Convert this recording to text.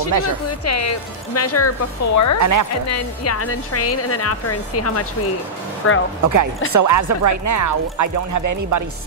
Measure. Do a glute day measure before and after. And then, yeah, and then train, and then after, and see how much we grow. Okay, so as of right now, I don't have anybody.